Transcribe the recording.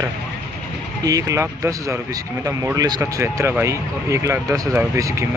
1,10,000 रुपये की कीमत है। मॉडल इसका 74 है भाई और 1,10,000 रुपये की कीमत।